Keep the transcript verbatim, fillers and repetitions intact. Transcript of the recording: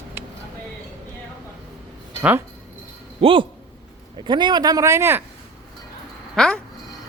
ฮะ วู้ ไอ้คันนี้มาทำอะไรเนี่ย ฮะ